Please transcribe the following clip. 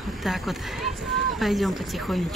Вот так вот. Пойдем потихонечку.